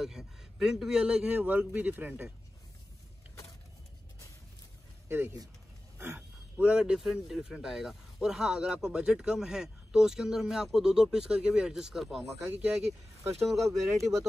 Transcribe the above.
है, प्रिंट भी अलग है, वर्क भी डिफरेंट है। ये देखिए पूरा का डिफरेंट डिफरेंट आएगा। और हाँ, अगर आपका बजट कम है तो उसके अंदर मैं आपको दो दो पीस करके भी एडजस्ट कर पाऊंगा, क्योंकि क्या है कि कस्टमर का वेराइटी बताओ।